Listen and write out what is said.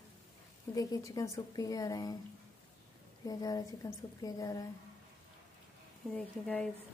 देखिए chicken soup पिए जा रहे हैं, पिया जा रहा है, चिकन सूप पिया जा रहा है। देखिए गाइस।